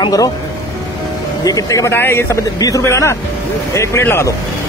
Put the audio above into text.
काम करो, ये कितने के बताया? ये सब 20 रुपए का ना, एक प्लेट लगा दो।